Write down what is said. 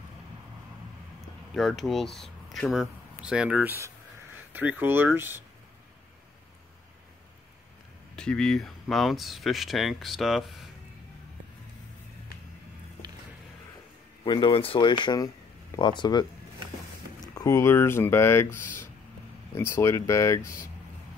Yard tools, trimmer, sanders, 3 coolers, TV mounts, fish tank stuff, window insulation, lots of it, coolers and bags, insulated bags.